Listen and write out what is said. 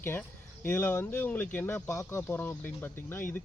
இதில் வந்து உங்களுக்கு என்ன பார்க்க போகிறோம் அப்படின்னு பார்த்தீங்கன்னா, இதுக்கு